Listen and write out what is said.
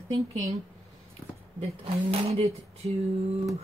Thinking that I needed to